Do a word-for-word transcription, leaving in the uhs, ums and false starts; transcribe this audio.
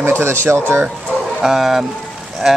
Into the shelter. Um,